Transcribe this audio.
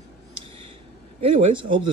Anyways, I hope this